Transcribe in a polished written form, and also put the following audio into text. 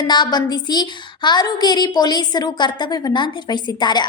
ಬಂಧಿಸಿ ಹಾರುಗೇರಿ ಪೊಲೀಸರು ಕರ್ತವ್ಯವನ್ನ ನಿರ್ವಹಿಸಿದ್ದಾರೆ.